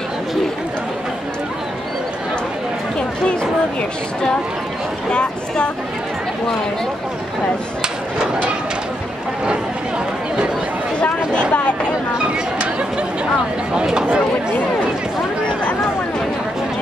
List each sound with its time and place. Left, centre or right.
5.1 s speech: left
11.0 s a sound: left
13.7 s speech: right